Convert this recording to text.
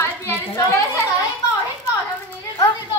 Bỏ hết bỏ cho mình đi.